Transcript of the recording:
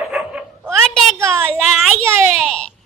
वो देखो लड़ाई कर रहे।